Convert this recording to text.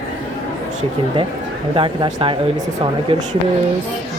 Bu şekilde. Evet arkadaşlar, öyleyse sonra görüşürüz.